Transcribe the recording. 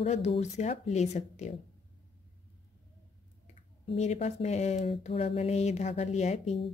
थोड़ा दूर से आप ले सकते हो। मेरे पास मैंने ये धागा लिया है पिंक।